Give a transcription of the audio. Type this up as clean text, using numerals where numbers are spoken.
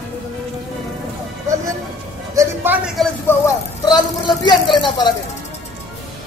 Kalian jadi panik kalian coba uang. Terlalu berlebihan kalian aparat ini.